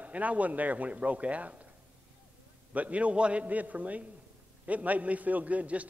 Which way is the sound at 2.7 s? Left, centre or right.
Right.